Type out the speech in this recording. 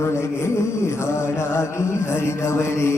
ಹಾಡಾಗಿ ಹರಿದವಳೆ.